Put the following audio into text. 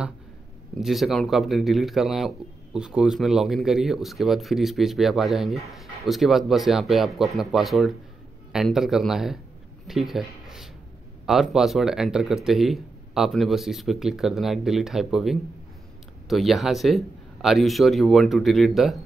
जिस अकाउंट को आपने डिलीट करना है उसको उसमें लॉगिन करिए। उसके बाद फिर इस पेज पे आप आ जाएंगे। उसके बाद बस यहाँ पे आपको अपना पासवर्ड एंटर करना है, ठीक है। और पासवर्ड एंटर करते ही आपने बस इस पर क्लिक कर देना है डिलीट हाइपरविंग। तो यहाँ से are you sure you want to delete the